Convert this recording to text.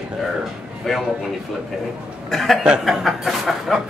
Or film it when you flip penny.